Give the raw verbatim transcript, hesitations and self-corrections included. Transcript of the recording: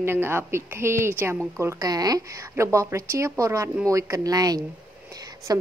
នឹងពិធីចាមង្គលការរបស់ប្រជាពលរដ្ឋមួយកន្លែង។